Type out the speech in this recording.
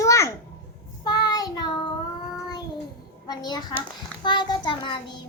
ช่วง ฝ้ายน้อย วันนี้นะคะฝ้ายก็จะมารี